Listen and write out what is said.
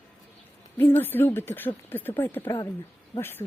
Він вас любить, так що поступайте правильно. Ваш.